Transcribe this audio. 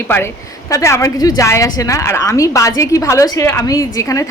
পারে, তাতে আমার কিছু যায় আসে না। আর আমি বাজে কি ভালো সে আমি যেখানে।